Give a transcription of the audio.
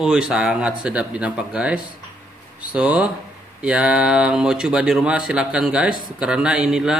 Ui, sangat sedap dinampak guys. So, yang mau cuba di rumah silakan guys, karena inilah.